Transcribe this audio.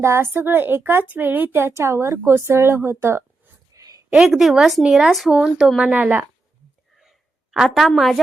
सगळं एकाच वेळी त्याच्यावर कोसळलं होतं. एक दिवस निराश होऊन तो म्हणाला, आता माझ्या.